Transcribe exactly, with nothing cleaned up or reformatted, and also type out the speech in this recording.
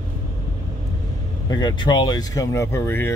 They got trolleys coming up over here.